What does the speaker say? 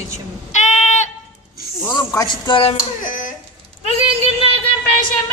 Oğlum kaçıt göremiyorum. Bugün günlerden perşembe.